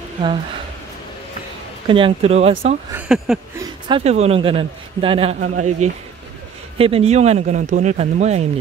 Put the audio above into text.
그냥 들어와서 살펴보는 거는, 나는 아마 여기 해변 이용하는 거는 돈을 받는 모양입니다.